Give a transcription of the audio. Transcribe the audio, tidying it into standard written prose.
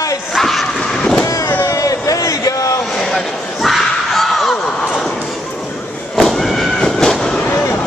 Nice. There it is. There you go.